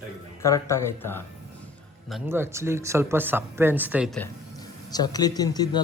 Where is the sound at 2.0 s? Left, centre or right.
Centre.